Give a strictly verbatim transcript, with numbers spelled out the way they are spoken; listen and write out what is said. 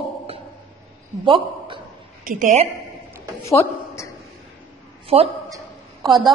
Book كتاب. Foot، foot قدم.